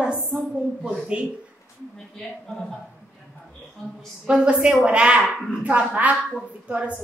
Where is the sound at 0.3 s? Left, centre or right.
Centre.